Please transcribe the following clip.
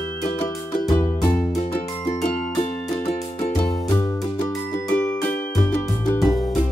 (no speech)